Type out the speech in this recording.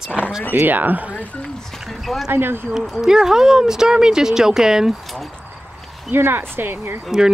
Yeah. I know he'll always You're home, Stormy. Just joking. You're not staying here. You're